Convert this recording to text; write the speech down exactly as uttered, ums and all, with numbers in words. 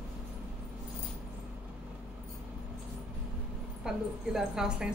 పళ్ళు ఇలా cross lines.